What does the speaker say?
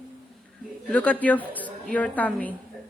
Look at your tummy.